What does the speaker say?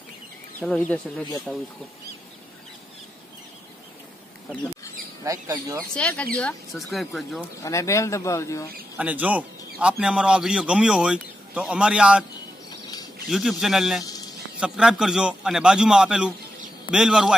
चलो इधर से ले जाता हूँ इसको। લાઈક કરજો, શેર કરજો, સબસ્ક્રાઇબ કરજો અને બેલ દબાવજો. અને જો આપને અમારો આ વિડીયો ગમ્યો હોય તો અમારી આ યુટ્યુબ ચેનલને સબસ્ક્રાઇબ કરજો અને બાજુમાં આપેલું બેલવાળું.